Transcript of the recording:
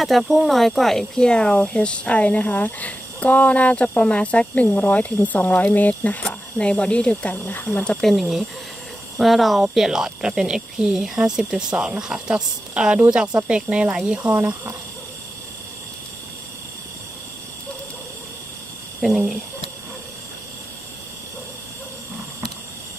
อาจจะพุ่งน้อยกว่า XPL HI นะคะ ก็น่าจะประมาณสัก 100-200 เมตรนะคะ ใน body เดียวกันนะคะ มันจะเป็นอย่างนี้ เมื่อเราเปลี่ยนหลอดจะเป็น XP 50.2 นะคะ จากดูจากสเปคในหลายยี่ห้อนะคะ เป็นอย่างนี้